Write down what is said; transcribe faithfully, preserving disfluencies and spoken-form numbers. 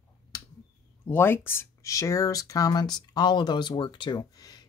Likes, shares, comments, all of those work too.